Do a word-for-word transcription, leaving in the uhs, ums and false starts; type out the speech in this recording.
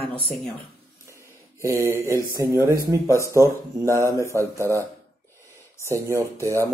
Señor. Eh, el Señor es mi pastor, nada me faltará. Señor, te damos.